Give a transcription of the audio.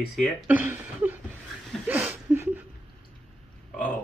You see it? Oh.